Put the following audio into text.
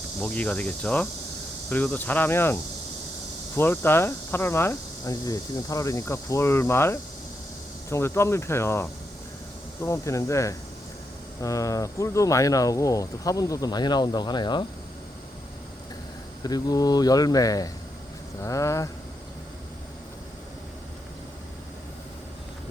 먹이가 되겠죠. 그리고 또 자라면 9월달, 8월 말, 아니지, 지금 8월이니까 9월 말 정도에 또 한 번 펴요. 또 한 번 피는데, 꿀도 많이 나오고 또 화분도 또 많이 나온다고 하네요. 그리고 열매. 자,